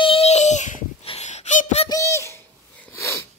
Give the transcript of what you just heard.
Hey, puppy.